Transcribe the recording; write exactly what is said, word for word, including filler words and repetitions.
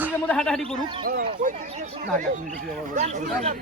মধ্যে হাঁটাহাঁটি করুক।